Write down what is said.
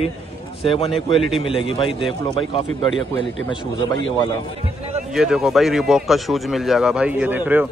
7A quality मिलेगी भाई, देख लो भाई काफ़ी बढ़िया क्वालिटी में शूज़ है भाई ये वाला। ये देखो भाई रिबॉक का शूज़ मिल जाएगा भाई, ये देख रहे हो।